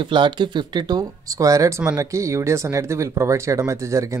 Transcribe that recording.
ఈ ఫ్లాట్కి 52 square yards మనకి యూడిఎస్ అనేది వీళ్ళు ప్రొవైడ్ చేయడం అయితే జరిగింది.